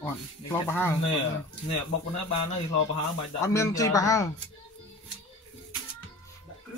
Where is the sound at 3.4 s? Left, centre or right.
Centre.